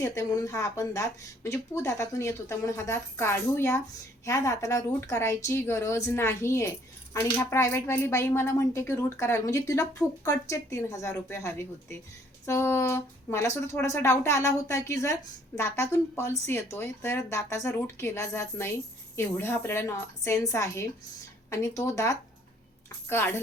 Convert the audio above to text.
येते म्हणून हा आपण दात, म्हणजे पू दातातून येत होता म्हणून हा दात काढूया. ह्या दाताला रूट करायची गरज नाही आहे. आणि ह्या प्रायव्हेटवाली बाई मला म्हणते की रूट करायला, म्हणजे तिला फुक्कटचे 3000 रुपये हवे होते. सो मला सुद्धा थोडासा डाऊट आला होता की जर दातातून पल्स येतोय तर दाताचा रूट केला जात नाही, एवढं आपल्याला सेन्स आहे. आणि तो दात काढला.